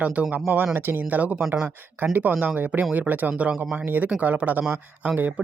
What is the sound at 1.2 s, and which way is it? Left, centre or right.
Speech, right.